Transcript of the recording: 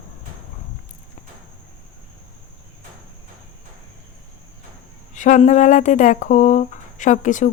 সন্ধ্যাবেলাতে দেখো সব কিছু।